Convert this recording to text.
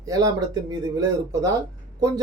ஏழாம் இடத்தின் மீது விழ இருப்பதால் கொஞ்சம்.